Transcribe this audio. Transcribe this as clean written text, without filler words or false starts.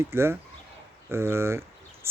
Kesinlikle.